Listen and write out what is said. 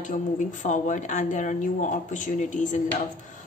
You're moving forward and there are new opportunities in love.